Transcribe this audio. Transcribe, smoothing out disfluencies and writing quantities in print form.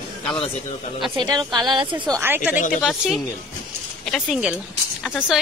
Colour আছে, এটারও colour আছে। আচ্ছা, এটারও কালার আছে। সো আরেকটা দেখতে পাচ্ছি, এটা সিঙ্গেল। আচ্ছা, সো।